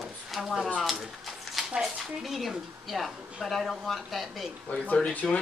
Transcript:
I want a Flat screen? Medium, yeah, but I don't want it that big. Like a 32